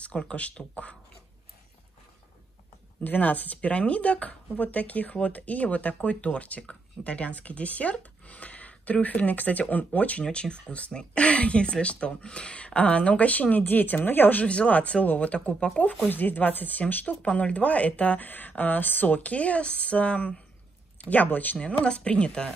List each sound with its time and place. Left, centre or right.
0.0 s speech: centre
3.0 s speech: left
14.4 s speech: centre
16.1 s speech: left
21.5 s speech: centre